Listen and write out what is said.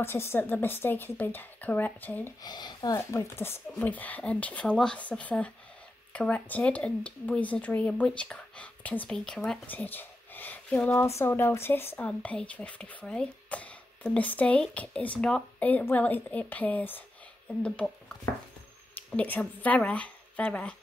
Notice that the mistake has been corrected and philosopher corrected and wizardry and witchcraft has been corrected. You'll also notice on page 53 the mistake is not, it appears in the book, and it's a very, very